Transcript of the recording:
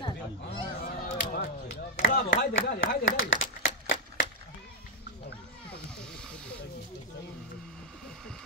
Bravo, hajde dalje, hajde dalje.